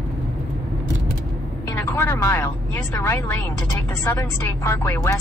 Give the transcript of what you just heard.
In a quarter mile, use the right lane to take the Southern State Parkway west.